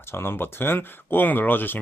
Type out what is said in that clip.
전원 버튼 꾹 눌러주시면.